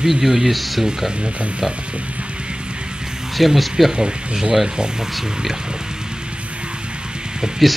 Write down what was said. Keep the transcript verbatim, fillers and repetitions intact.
Видео есть ссылка на контакты. Всем успехов желает вам Максим Бехов. Подписывайтесь.